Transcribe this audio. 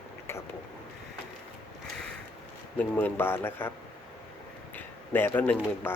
ครับผม10,000 บาทนะครับ แหนบละ10,000 บาท